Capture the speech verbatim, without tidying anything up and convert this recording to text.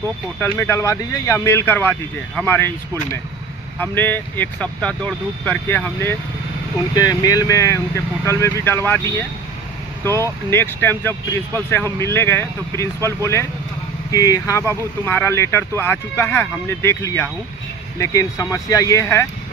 को पोर्टल में डलवा दीजिए या मेल करवा दीजिए हमारे स्कूल में। हमने एक सप्ताह दौड़ धूप करके हमने उनके मेल में, उनके पोर्टल में भी डलवा दिए। तो नेक्स्ट टाइम जब प्रिंसिपल से हम मिलने गए तो प्रिंसिपल बोले कि हाँ बाबू, तुम्हारा लेटर तो आ चुका है, हमने देख लिया हूँ, लेकिन समस्या ये है।